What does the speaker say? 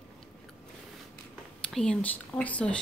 And also